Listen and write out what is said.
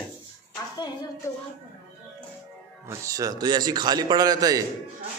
आते हैं जब त्योहार पर। अच्छा, तो ये ऐसी खाली पड़ा रहता है ये? हाँ।